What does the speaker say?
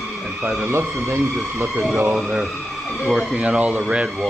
And by the looks of things, it looks as though they're working on all the red walls.